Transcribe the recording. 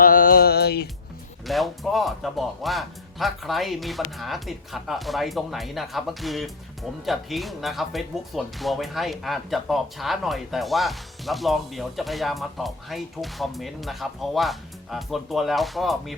ย แล้วก็จะบอกว่าถ้าใครมีปัญหาติดขัดอะไรตรงไหนนะครับ ก็คือผมจะทิ้งนะครับ Facebook ส่วนตัวไว้ให้อาจจะตอบช้าหน่อย แต่ว่ารับรองเดี๋ยวจะพยายามมาตอบให้ทุกคอมเมนต์นะครับ เพราะว่าส่วนตัวแล้วก็มี